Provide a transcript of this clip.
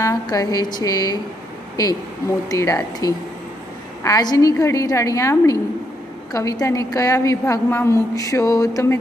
કહે છે? એ મોતીડાથી. આજની ઘડી રળિયામણી કવિતાને કયા વિભાગમાં મૂકશો? તો મેં